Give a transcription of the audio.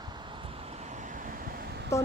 ต้น